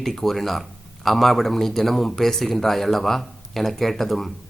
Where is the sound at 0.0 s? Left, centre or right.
Centre.